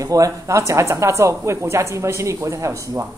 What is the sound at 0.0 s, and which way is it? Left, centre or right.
Speech, right.